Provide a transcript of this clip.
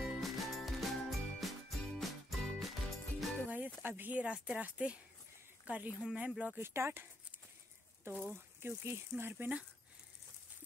तो भाई अभी ये रास्ते रास्ते कर रही हूँ मैं ब्लॉग स्टार्ट, तो क्योंकि घर पे ना।